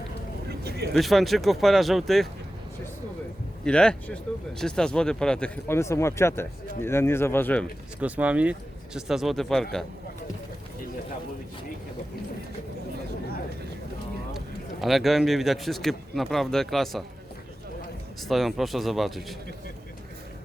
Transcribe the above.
Wyszwanczyków para żółtych. Ile? 300 zł para tych. One są łapciate. Nie zauważyłem. Z kosmami 300 zł parka. Ale gołębie widać wszystkie naprawdę klasa. Stoją, proszę zobaczyć.